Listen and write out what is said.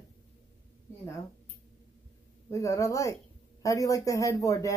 You know, we got our light. How do you like the headboard, Dad?